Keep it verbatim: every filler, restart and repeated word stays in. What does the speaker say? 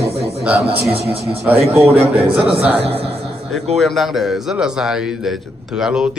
Tám chín. À, Eco đang để rất là dài. Eco em đang để rất là dài để thử alo.